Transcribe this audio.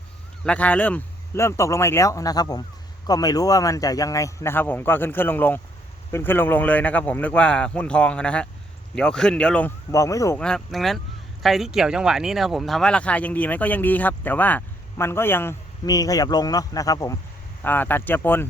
ราคาเริ่มตกลงมาอีกแล้วนะครับผมก็ไม่รู้ว่ามันจะยังไงนะครับผมก็ขึ้นขึ้นลงลงขึ้นขึ้นลงลงเลยนะครับผมนึกว่าหุ้นทองนะฮะเดี๋ยวขึ้นเดี๋ยวลงบอกไม่ถูกนะครับดังนั้นใครที่เกี่ยวจังหวะนี้นะครับผมถามว่าราคายังดีไหมก็ยังดีครับ แต่ว่ามันก็ยังมีขยับลงเนาะนะครับผมตัดเจือปน